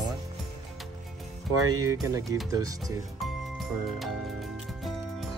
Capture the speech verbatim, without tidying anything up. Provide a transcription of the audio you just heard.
Who are you gonna give those to? For um,